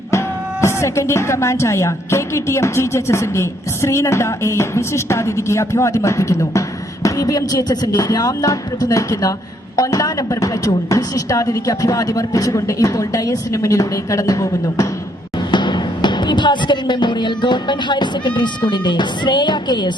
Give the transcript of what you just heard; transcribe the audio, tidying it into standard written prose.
Second in കമാൻഡായ KKTM GHSന്റെ Sreenanda AN വിശിഷ്ടാതിഥിക്ക് അഭിവാദ്യമർപ്പിക്കുന്നു. PBM GHSന്റെ Ramnath പ്രഭു നയിക്കുന്ന ഒന്നാം number platoon വിശിഷ്ടാതിഥിക്ക് അഭിവാദ്യമർപ്പിച്ചുകൊണ്ട് ഇപ്പോൾ ഡയസിന് മുന്നിലൂടെ കടന്നുപോകുന്നു. P Bhaskaran memorial government higher secondary സ്കൂളിന്റെ ശ്രേയ KS.